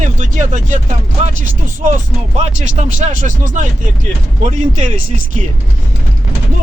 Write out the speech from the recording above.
До діда, дід там, бачиш ту сосну, бачиш там ще щось, ну знаєте, які орієнтири сільські. Ну,